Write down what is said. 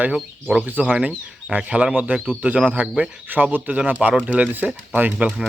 যাই হোক, বড় কিছু হয় নাই। খেলার মধ্যে একটু উত্তেজনা থাকবে, সব উত্তেজনা পারদ ঢেলে দিছে তাও ইকবাল খানের।